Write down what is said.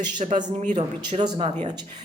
Coś trzeba z nimi robić, czy rozmawiać.